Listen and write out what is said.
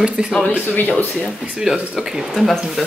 Aber nicht so, wie ich aussehe. Nicht so, wie du aussiehst. Okay, dann lassen wir das.